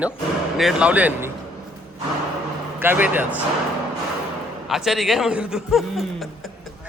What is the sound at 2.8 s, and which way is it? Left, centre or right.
Speech, centre.